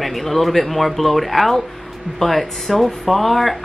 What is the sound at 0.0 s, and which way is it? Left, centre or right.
Speech, centre.